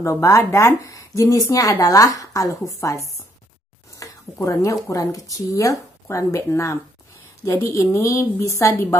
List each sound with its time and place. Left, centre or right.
0.0 s speech: left
4.0 s a woman's voice: left